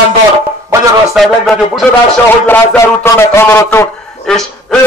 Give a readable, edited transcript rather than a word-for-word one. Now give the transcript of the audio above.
Sándor, Magyarország legnagyobb uzsonása, ahogy Lázár úrtól meghallottuk, és ő.